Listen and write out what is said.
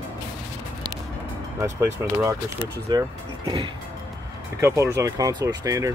Nice placement of the rocker switches there. The cup holders on the console are standard.